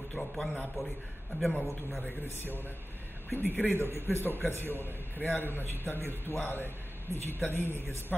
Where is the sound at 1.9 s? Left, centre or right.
Centre.